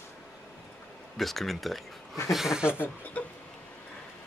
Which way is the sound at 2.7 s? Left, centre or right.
Left.